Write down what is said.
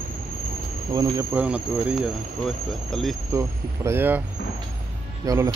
Lo bueno que ya pusieron la tubería, todo esto ya está listo. Y por allá ya lo les